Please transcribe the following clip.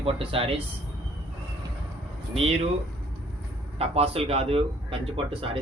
పట్టు శారీస్ మీరు టపాసులు కాదు, కంచిపట్టు శారీస్.